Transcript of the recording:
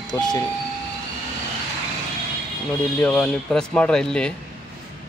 ತೋರಿಸ್ತೀನಿ ನೋಡಿ. ಇಲ್ಲಿ ನೀವು ಪ್ರೆಸ್ ಮಾಡ್ರೆ ಇಲ್ಲಿ.